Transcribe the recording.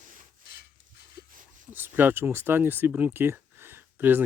В сплячому стані всі бруньки. Признаки.